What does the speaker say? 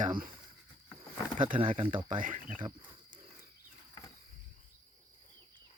าม พัฒนากันต่อไปนะครับ